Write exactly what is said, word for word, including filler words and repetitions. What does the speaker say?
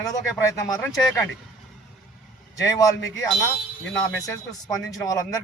అణగదొకే ప్రయత్నం మాత్రం చేయకండి. జై వాల్మీకి అన్న. నిన్న ఆ మెసేజ్కు స్పందించిన వాళ్ళందరికీ.